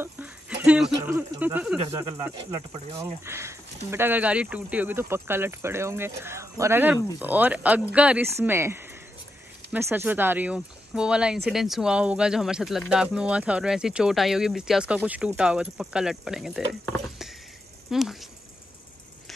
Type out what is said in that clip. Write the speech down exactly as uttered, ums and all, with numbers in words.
घर जाकर लट लट पड़े होंगे। बेटा अगर गाड़ी टूटी होगी तो पक्का लट पड़े होंगे। और अगर और अगर इसमें, मैं सच बता रही हूँ, वो वाला इंसिडेंस हुआ होगा जो हमारे साथ लद्दाख में हुआ था और ऐसी चोट आई होगी या उसका कुछ टूटा होगा तो पक्का लट पड़ेंगे तेरे।